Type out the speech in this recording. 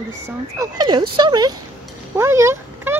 The sounds. Oh, hello, sorry. Where are you? Come on.